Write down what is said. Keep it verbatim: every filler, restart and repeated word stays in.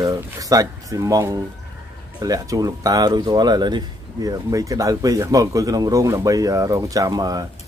ខ្សាច់ស៊ីម៉ង់តម្លាក់ជូនលោកតារួចរាល់ហើយឥឡូវនេះវាមេឃក្តៅពេកមកអង្គុយក្នុងរោងដើម្បីរងចាំ។